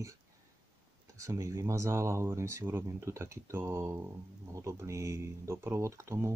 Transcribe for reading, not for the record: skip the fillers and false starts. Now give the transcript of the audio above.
Tak som ich vymazal a hovorím si, urobím tu takýto hudobný doprovod k tomu.